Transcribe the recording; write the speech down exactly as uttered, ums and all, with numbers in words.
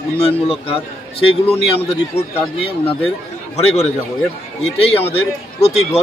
উন্নয়নমূলক কাজ, সেগুলো নিয়ে আমাদের রিপোর্ট কার্ড নিয়ে ওনাদের ঘরে ঘরে যাব। এর এটাই আমাদের প্রতি ঘর।